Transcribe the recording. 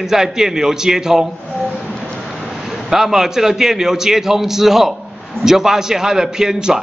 在电流接通，那么这个电流接通之后，你就发现它的偏转。